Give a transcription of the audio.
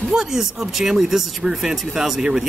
What is up, Jamily? This is JamirFan 2000 here with